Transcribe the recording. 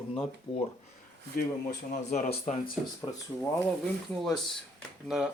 Напор. Дивимось, у нас зараз станція спрацювала, вимкнулась. На